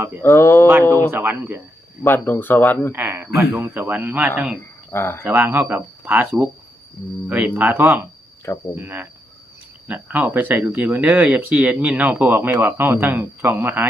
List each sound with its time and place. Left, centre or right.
0.2 s speech: left
1.1 s speech: right
2.0 s speech: left
2.9 s speech: right
4.9 s speech: left
5.2 s speech: right